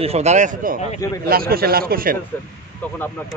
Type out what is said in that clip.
সব দাঁড়ায় আছে তো? Last question, last question. তখন আপনার।